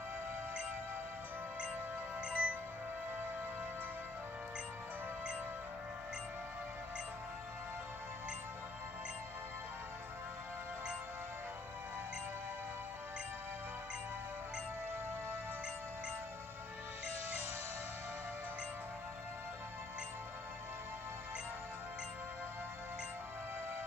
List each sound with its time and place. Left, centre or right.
2.2 s music: right